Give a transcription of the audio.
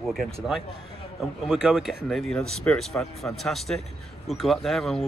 Again tonight, and we'll go again. You know, the spirit's fantastic. We'll go up there and